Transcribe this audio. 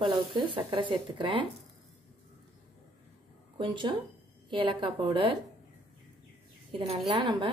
அளவுக்கு சர்க்கரை சேர்த்துக்கிறேன். கொஞ்சம் ஏலக்காய் பவுடர். இதை நல்லா நம்ம